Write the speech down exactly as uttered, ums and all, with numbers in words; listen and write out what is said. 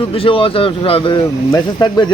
উদ্দেশ্যে মেসেজ থাকবে।